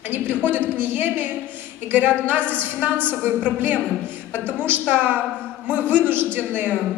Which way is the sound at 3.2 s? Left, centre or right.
Right.